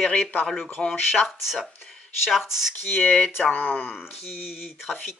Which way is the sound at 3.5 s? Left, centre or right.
Left.